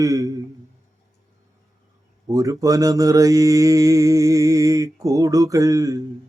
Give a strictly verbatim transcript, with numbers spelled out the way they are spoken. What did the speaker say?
ഒരു പന നിറയെ കൂടുകൾ.